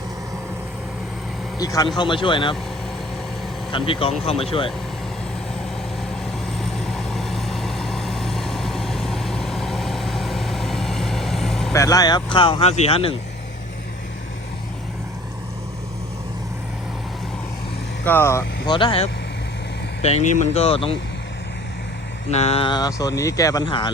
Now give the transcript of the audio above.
อีกคันเข้ามาช่วยนะครับ คันพี่ก้องเข้ามาช่วย 8 ไร่ครับ ข้าว5451ก็พอได้ครับ แปลงนี้มันก็ต้อง นาโซนนี้แก้ปัญหา